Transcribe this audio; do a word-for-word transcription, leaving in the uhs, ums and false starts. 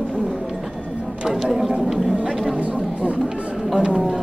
携帯やから。うん。あの。